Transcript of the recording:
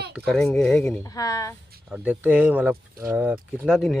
करेंगे, है कि नहीं? हाँ। और देखते हैं मतलब कितना दिन है।